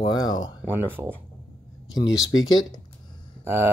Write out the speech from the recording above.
Wow. Wonderful. Can you speak it?